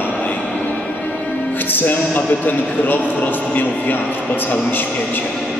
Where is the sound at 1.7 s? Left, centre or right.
Left.